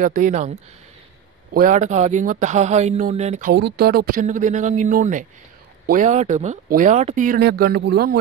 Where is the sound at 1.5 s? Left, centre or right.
Right.